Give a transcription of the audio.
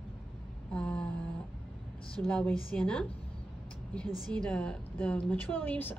Sulawesiana. You can see the mature leaves